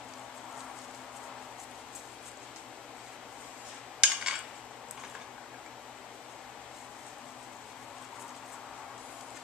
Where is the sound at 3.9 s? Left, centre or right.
Centre.